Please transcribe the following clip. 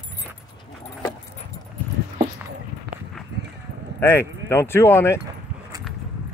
Hey, don't chew on it.